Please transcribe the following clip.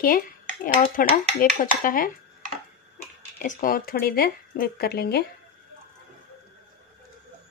और थोड़ा व्हिप हो चुका है, इसको और थोड़ी देर व्हिप कर लेंगे।